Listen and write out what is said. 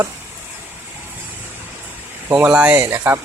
พวงมาลัยนะครับ